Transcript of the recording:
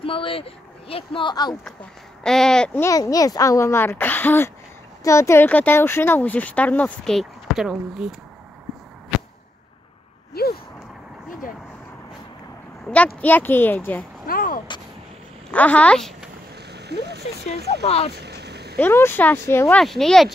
Jak małe autko. Nie, nie jest Ała Marka. To tylko ten szynobus już Tarnowskiej, którą mówi. Już, jedzie. Jakie jedzie? No. Aha. No ruszy się, zobacz. Rusza się, właśnie, jedzie.